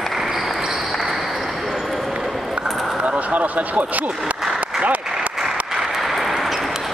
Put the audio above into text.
Хорош, хорош, очко, чуть. Давай.